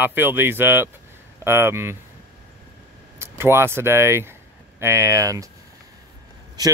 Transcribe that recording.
I fill these up twice a day and should